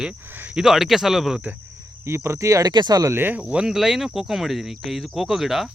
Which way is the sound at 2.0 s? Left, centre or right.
Right.